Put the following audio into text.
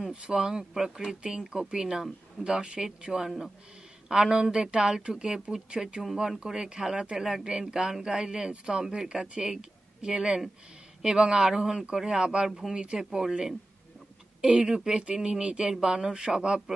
স্বং প্রকৃতিং কপিনাম 10-54। আনন্দে টাল ঠুকে পুচ্ছ চুম্বন করে খেলাতে লাগলেন, গান গাইলেন, স্তম্ভের কাছে গেলেন এবং আরোহণ করে আবার ভূমিতে পড়লেন। এইরূপে তিনি নিজের বানর স্বভাব।